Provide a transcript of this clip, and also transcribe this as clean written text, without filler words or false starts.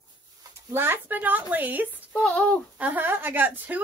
Last but not least. Uh-oh. I got two